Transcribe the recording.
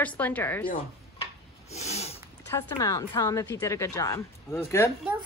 Splinters. Yeah. Test them out and tell him if he did a good job. Are those good?